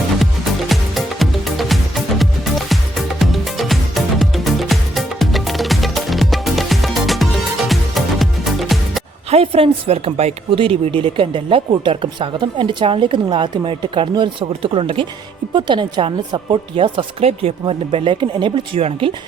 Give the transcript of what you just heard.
Hi friends, welcome back. പുതിയൊരു വീഡിയോയിലേക്ക് എന്റെ എല്ലാ കൂട്ടുകാർക്കും സ്വാഗതം. എന്റെ ചാനലിലേക്ക് നിങ്ങൾ ആദ്യമായിട്ട് കടന്നു വരുന്ന സുഹൃത്തുക്കളുണ്ടെങ്കിൽ ഇപ്പോൾ തന്നെ ചാനൽ സപ്പോർട്ട് ചെയ്യുക, സബ്സ്ക്രൈബ് ചെയ്യുമ്പോൾ വരുന്ന bell icon enable ചെയ്യുകയാണെങ്കിൽ